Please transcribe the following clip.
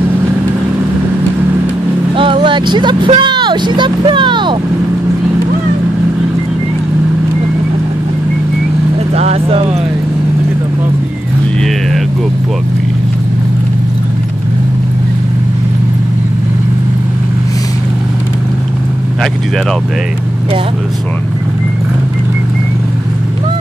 Oh, look, she's a pro! She's a pro! That's awesome. Boy, look at the puppies. Yeah, good puppies. I could do that all day. Yeah. This one.